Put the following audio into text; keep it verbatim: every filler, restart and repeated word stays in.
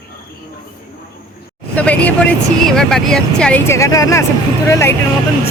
তো বেরিয়ে পড়েছি, এবার বাড়ি যাচ্ছি। আর এই জায়গাটা না সে ভুতুরে লাইটের মতন।